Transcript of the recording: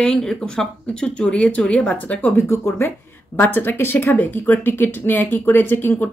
এরকম সব কিছু চড়িয়ে চড়িয়ে বাচ্চাটাকে অভিজ্ঞ করবে, বাচ্চাটাকে শেখাবে কি করে টিকিট নেয়, কি করে চেকিং করতে।